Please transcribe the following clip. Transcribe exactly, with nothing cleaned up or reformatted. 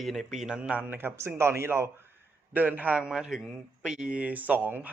ในปีนั้นๆนะครับ ซึ่งตอนนี้เราเดินทางมาถึงปี